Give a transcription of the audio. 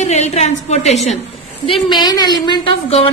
Rail transportation. The main element of government.